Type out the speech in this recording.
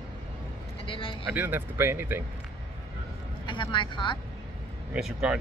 And then I didn't have to pay anything. I have my card. Where's your card?